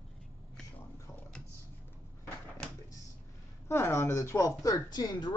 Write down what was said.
Sean Collins. And base. All right, on to the 12-13.